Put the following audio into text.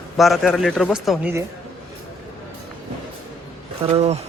12-13 litre बसतं म्हणे ते. तर.